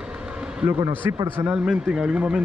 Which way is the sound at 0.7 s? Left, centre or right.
Right.